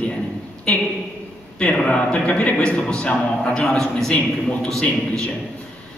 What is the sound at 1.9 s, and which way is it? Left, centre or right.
A man's voice, left.